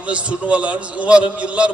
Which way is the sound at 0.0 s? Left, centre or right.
Right.